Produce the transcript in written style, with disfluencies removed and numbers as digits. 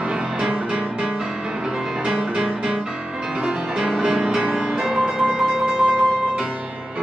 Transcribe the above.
(no speech)